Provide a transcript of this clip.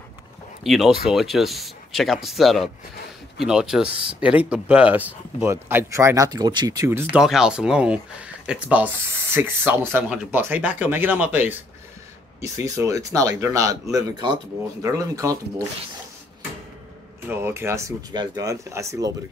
You know, so it just, check out the setup. You know, just, it ain't the best, but I try not to go cheap too. This doghouse alone, it's about six, almost 700 bucks. Hey, back up, man, get out of my face. You see, so it's not like they're not living comfortable. They're living comfortable. Oh, okay, I see what you guys done. I see a little bit of